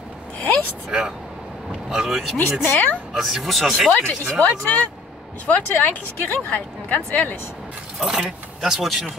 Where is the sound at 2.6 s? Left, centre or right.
Left.